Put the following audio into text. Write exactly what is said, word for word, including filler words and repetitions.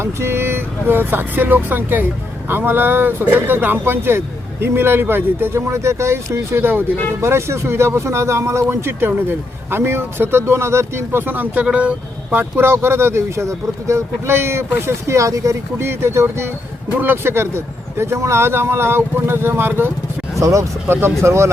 आमची अ, सातशे लोकसंख्या आहे. आम्हाला स्वतंत्र ग्रामपंचायत ही मिळाली पाहिजे. त्याच्यामुळे त्या काही सोयीसुविधा होतील. आता बऱ्याचशा सुविधापासून आज आम्हाला वंचित ठेवण्यात आले. आम्ही सतत दोन हजार तीनपासून आमच्याकडं पाठपुरावा करत होते विषयाचा, परंतु त्या कुठलाही प्रशासकीय अधिकारी कुठेही त्याच्यावरती दुर्लक्ष करतात. त्याच्यामुळे आज आम्हाला हा उपोषणाचा मार्ग सर्वप्रथम सर्व.